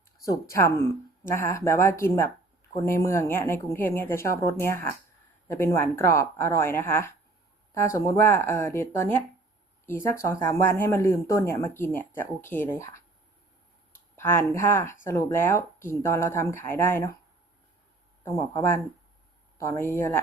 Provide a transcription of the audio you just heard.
สุกฉ่ำนะคะ แบบว่ากินแบบคนในเมืองเนี้ยในกรุงเทพเนี้ยจะชอบรสเนี้ยค่ะ จะเป็นหวานกรอบอร่อยนะคะ ถ้าสมมุติว่าเด็ดตอนเนี้ย อีกสัก2-3 วันให้มันลืมต้นเนี่ยมากินเนี่ยจะโอเคเลยค่ะ ผ่านค่ะสรุปแล้วกิ่งตอนเราทำขายได้เนาะ ต้องบอกพ่อบ้าน ตอนไว้เยอะๆละ